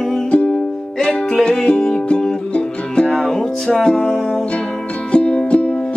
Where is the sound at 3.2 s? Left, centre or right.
Centre.